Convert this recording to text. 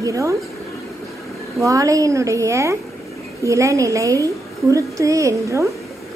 வாழையினுடைய இளநிலை குருத்து என்றும்.